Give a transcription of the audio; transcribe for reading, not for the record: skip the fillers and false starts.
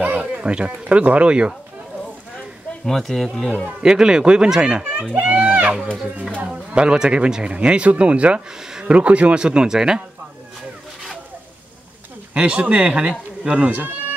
होइन, तपाईँ घर हो यो? म चाहिँ एक्लै हो। एक्लै हो, कोही पनि छैन? बालबच्चा केही पनि छैन। यहीँ सुत्नुहुन्छ, रुखको छेउमा सुत्नुहुन्छ होइन? यहीँ सुत्ने, यहीँ खाने गर्नुहुन्छ?